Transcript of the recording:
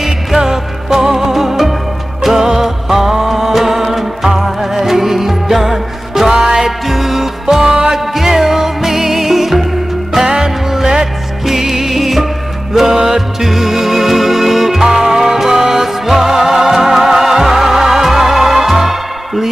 Up for the harm I've done. Try to forgive me and let's keep the two of us one.